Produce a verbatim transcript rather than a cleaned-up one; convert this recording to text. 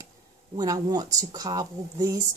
when I want to cobble these.